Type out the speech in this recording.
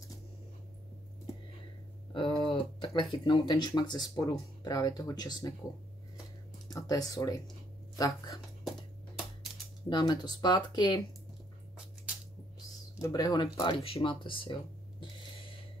Takhle chytnout ten šmak ze spodu právě toho česneku a té soli. Tak, dáme to zpátky. Ups, dobrého nepálí, všimáte si, jo.